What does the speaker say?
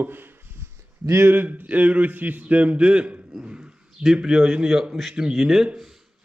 Diğer Euro sistemde debriyajını yapmıştım yine.